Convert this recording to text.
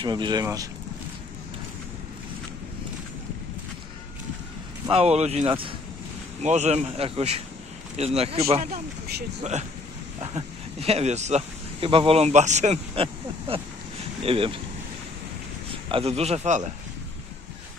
Bliżej morza. Mało ludzi nad morzem, jakoś jednak Na chyba. Śniadanku siedzą. Nie wiesz co, chyba wolą basen. Nie wiem. A to duże fale.